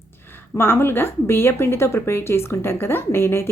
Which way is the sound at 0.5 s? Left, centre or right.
Left.